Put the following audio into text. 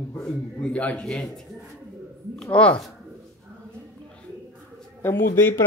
Embrulhar gente. Ó. Eu mudei pra